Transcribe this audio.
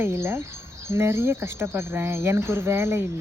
இல்லை, நிறைய கஷ்டப்படுறேன், எனக்கு ஒரு வேலை இல்லை.